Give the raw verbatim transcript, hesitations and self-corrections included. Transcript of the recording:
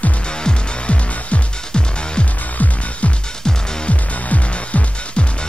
(no speech)